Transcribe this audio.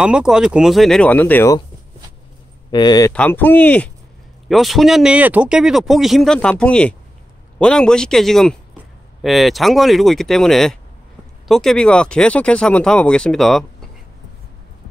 밥 먹고 아주 금원소에 내려왔는데요. 단풍이 요 수년 내에 도깨비도 보기 힘든 단풍이 워낙 멋있게 지금 장관을 이루고 있기 때문에 도깨비가 계속해서 한번 담아 보겠습니다.